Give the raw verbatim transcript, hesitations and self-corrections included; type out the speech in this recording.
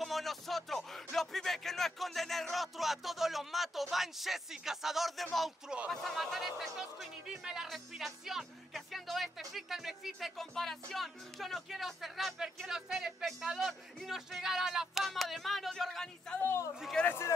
Como nosotros, los pibes que no esconden el rostro, a todos los mato, Van Jesse, cazador de monstruos. Vas a matar a este tosco, inhibirme la respiración, que haciendo este freestyle no existe comparación. Yo no quiero ser rapper, quiero ser espectador y no llegar a la fama de mano de organizador. Si querés ser